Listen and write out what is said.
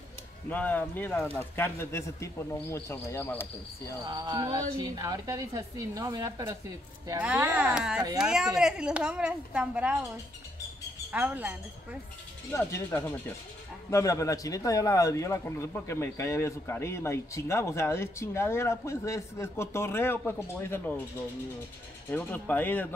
No, a mí las carnes de ese tipo no mucho me llama la atención. Ah, la china. Ahorita dice así, no, mira, pero si te Ah, sí, hombre, si los hombres están bravos. Hablan después. No, chinita, son mentiras. No, mira, pero la chinita yo la conocí porque me caía bien su carisma y chingaba, o sea, es chingadera, pues, es cotorreo, pues, como dicen en otros países, ¿no?